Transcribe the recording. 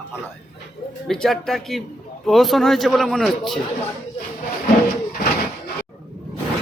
ভালো হয়। বিচারটা কি প্রহসন হয়েছে বলে মনে হচ্ছে?